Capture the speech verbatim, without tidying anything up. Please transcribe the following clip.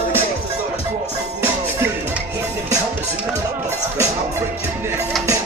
Gangsters all across the world. Still hitting them corners and them lobos, girl. I'll break your neck.